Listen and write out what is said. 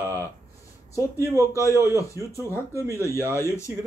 소띠 볼까요? 유축 합금이죠. 이야, 역시.